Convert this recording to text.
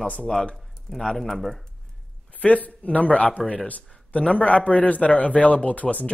Also log, not a number. Fifth, number operators. The number operators that are available to us in